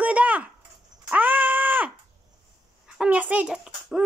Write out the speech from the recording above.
Da! Ah! La mia sedia.